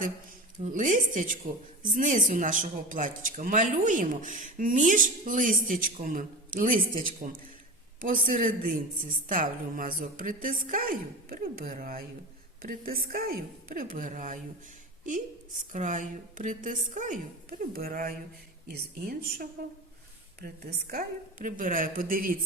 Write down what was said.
Листячко знизу нашого платтячка малюємо між листячком. Посерединці ставлю мазок, притискаю, прибираю, притискаю, прибираю. І з краю притискаю, прибираю. І з іншого притискаю, прибираю. Подивіться.